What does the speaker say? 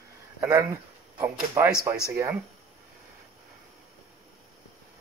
And then pumpkin pie spice again.